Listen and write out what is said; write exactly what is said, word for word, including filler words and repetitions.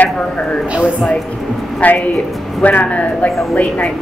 Ever heard. I was like, I went on a like a late night.